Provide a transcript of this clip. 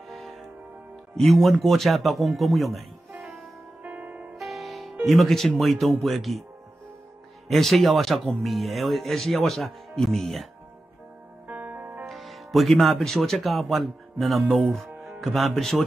Ih uwen Koht ah poakohng komwi oh ngehi. Ih me ketin mweidohng pwehki e ese ia wasa komw mie, e ese ia wasa I mie. Pwehki ma pil sohte kahpwal nan omw mour, ke pahn pil sohte